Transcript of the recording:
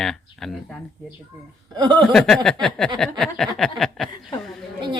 อัน 37 ตะกี้ ไม่